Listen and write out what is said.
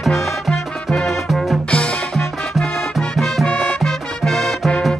(no speech)